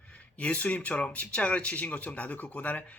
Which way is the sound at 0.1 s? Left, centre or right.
Left.